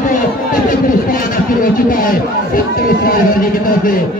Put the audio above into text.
पुरस्कार आना शुरू हो चुका है संतोष राजभर जी की तरफ से।